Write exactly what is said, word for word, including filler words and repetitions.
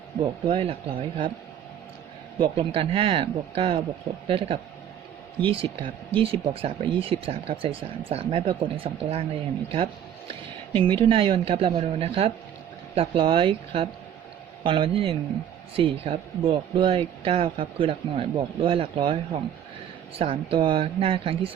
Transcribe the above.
บวกด้วยหลักร้อยครับ บวกรวมกันห้าบวกเก้าบวกหกได้เท่ากับ ยี่สิบครับยี่สิบบวกสามเป็นยี่สิบสามครับใส่สาม สามไม่ปรากฏในสองตัวล่างเลยอย่างนี้ครับ หนึ่งมิถุนายนครับเรามาดูนะครับ หลักร้อยครับ ของรางวัลที่หนึ่ง สี่ครับบวกด้วยเก้าครับคือหลักหน่วยบวกด้วยหลักร้อยของ สามตัวหน้าครั้งที่